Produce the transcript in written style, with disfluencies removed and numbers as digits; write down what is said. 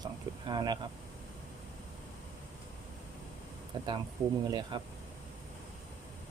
2.5 นะครับ ก็ตามคู่มือเลยครับ